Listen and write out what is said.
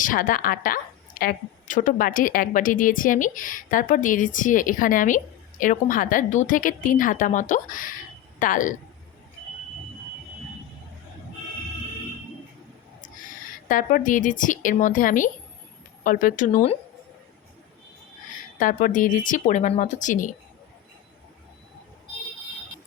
সাদা আটা, এক ছোটো বাটির এক বাটি দিয়েছি আমি। তারপর দিয়ে দিচ্ছি এখানে আমি এরকম হাতার 2 থেকে 3 হাতা মতো তাল। তারপর দিয়ে দিচ্ছি এর মধ্যে আমি অল্প একটু নুন। তারপর দিয়ে দিচ্ছি পরিমাণ মতো চিনি।